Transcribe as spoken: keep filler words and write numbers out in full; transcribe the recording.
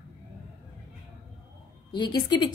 ये किसकी पिक्चर?